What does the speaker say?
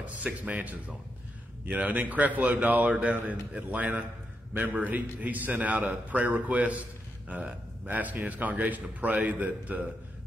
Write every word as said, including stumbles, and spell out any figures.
Six mansions on it. You know, and then Creflo Dollar down in Atlanta, remember, he, he sent out a prayer request, uh, asking his congregation to pray that, uh,